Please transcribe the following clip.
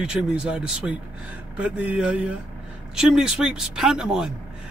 Chimneys I had to sweep. But the Chimney Sweeps pantomime.